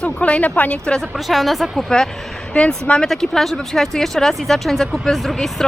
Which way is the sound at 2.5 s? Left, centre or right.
Centre.